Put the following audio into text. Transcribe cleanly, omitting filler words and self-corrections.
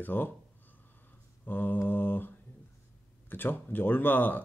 그래서 그쵸? 이제 얼마.